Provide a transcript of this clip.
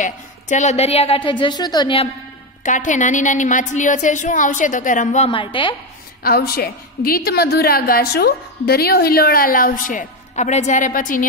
ચલો, દરિયાકાંઠે જશું તો ત્યાં કાંઠે નાની નાની માછલીઓ છે, શું આવશે? તો કે રમવા માટે આવશે. ગીત મધુરા ગાશું, દરિયો હિલોળા લાવશે. આપણે જ્યારે પછી